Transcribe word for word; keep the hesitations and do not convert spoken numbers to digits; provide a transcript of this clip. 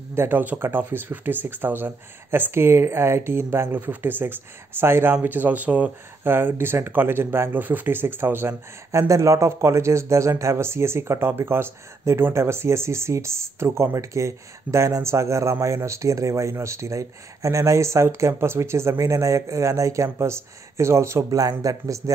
That also cutoff is fifty-six thousand. S K I I T in Bangalore fifty-six. Sairam, which is also a decent college in Bangalore, fifty-six thousand. And then lot of colleges doesn't have a C S E cutoff because they don't have a C S E seats through COMEDK, Dayanand Sagar, Rama University and Reva University, right? And N I South Campus, which is the main N I, N I campus, is also blank. That means